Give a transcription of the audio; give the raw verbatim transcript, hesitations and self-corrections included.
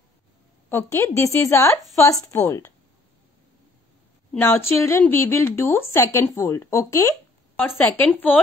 Okay, this is our first fold. Now children, we will do second fold. Okay, for second fold,